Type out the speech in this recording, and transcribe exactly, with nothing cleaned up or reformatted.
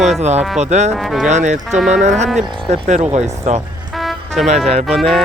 에서 나왔거든. 여기 안에 조그만한 한입 빼빼로가 있어. 주말 잘 보내.